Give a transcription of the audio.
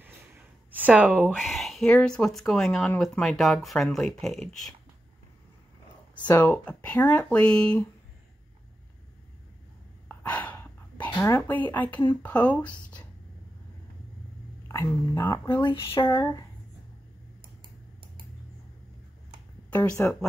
So here's what's going on with my dog friendly page. So apparently I can post. I'm not really sure. There's a